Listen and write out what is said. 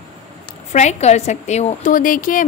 Fry कर सकते हो। तो देखिए।